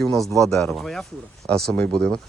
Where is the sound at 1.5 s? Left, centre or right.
Centre.